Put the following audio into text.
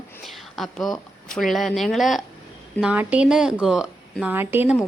അപ്പോൾ ഫുള്ള് ഞങ്ങൾ നാട്ടിൽ നിന്ന്.